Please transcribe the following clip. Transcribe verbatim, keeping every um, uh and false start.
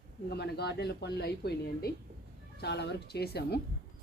ఇంకా మన గార్డెన్లో పనులు అయిపోయినాయండి, చాలా వరకు చేసాము.